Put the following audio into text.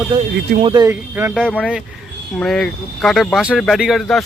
রীতিমতো এইখানটায় মানে মানে কাঠের বাঁশের ব্যারিকেড দেওয়া।